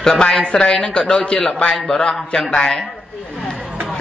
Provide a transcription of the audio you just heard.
ល្បែងស្រីហ្នឹងក៏ដូចជាល្បែងបុរសអញ្ចឹងដែរ។